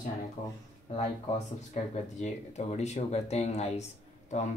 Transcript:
Channel को like और subscribe कर दीजिए। तो वीडियो शुरू करते हैं गाइस। तो हम।